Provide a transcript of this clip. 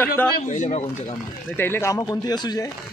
शकता. पहिले बा कोणते काम? नाही, त्याले कामं कोणती असू जे.